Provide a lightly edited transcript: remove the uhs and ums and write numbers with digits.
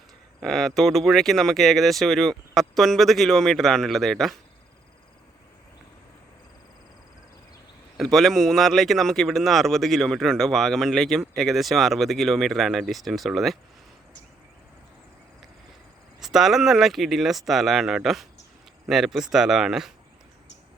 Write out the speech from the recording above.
തൊടുപുഴയ്ക്ക് നമുക്ക് ഏകദേശം ഒരു 19 കിലോമീറ്ററാണുള്ളത് കേട്ടോ. അതുപോലെ മൂന്നാറിലേക്ക് നമുക്ക് ഇവിടുന്ന് 60 കിലോമീറ്റർ ഉണ്ട്. വാഗമണിലേക്കും ഏകദേശം 60 കിലോമീറ്ററാണ് ഡിസ്റ്റൻസ് ഉള്ളത്. സ്ഥലം നല്ല കിടിലൻ സ്ഥലമാണ് കേട്ടോ, നിരപ്പ് സ്ഥലമാണ്.